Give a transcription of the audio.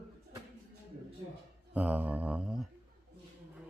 아.